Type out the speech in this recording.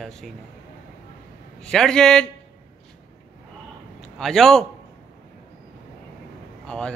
Scene है। शर्जील आ जाओ। आवाज़।